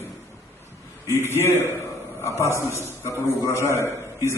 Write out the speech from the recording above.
И где опасность, которая угрожает и